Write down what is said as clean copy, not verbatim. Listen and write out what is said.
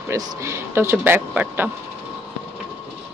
Dress. এটা হচ্ছে back পার্টটা।